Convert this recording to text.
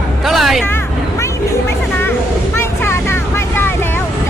เท่าไหร่ ไม่มีไม่ชนะ ไม่ชนะไม่ได้แล้ว